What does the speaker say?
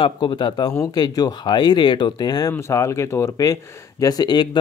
आपको बताता हूँ कि जो हाई रेट होते हैं, मिसाल के तौर पे जैसे एकदम।